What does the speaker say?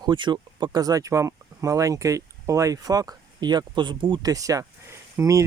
Хочу показати вам маленький лайфхак, як позбутися.